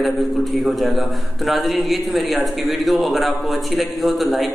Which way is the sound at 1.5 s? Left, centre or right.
Centre.